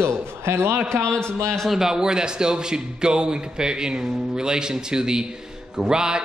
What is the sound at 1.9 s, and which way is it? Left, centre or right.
A man's voice, centre.